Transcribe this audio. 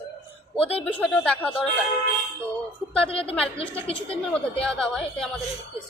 ওদের বিষয়টাও দেখা দরকার। তো খুব তাড়াতাড়ি যাতে মেরিট লিস্টটা কিছুদিনের মধ্যে দেওয়া হয়, এটাই আমাদের রিকোয়েস্ট।